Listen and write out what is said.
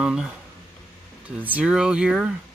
To 0 here.